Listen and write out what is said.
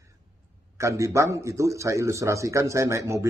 Kan di bank itu saya ilustrasikan saya naik mobil.